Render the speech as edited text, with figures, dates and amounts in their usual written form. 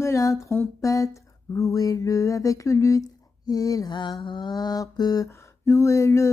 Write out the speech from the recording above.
De la trompette, louez-le avec le luth et la harpe, louez-le.